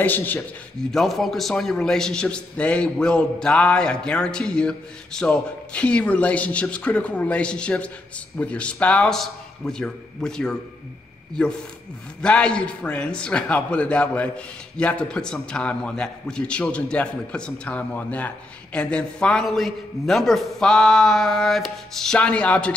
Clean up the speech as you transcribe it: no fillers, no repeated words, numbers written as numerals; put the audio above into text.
Relationships. You don't focus on your relationships, they will die, I guarantee you. So key relationships, critical relationships with your spouse, with your valued friends, I'll put it that way. You have to put some time on that. With your children, definitely put some time on that. And then finally, number 5, shiny object.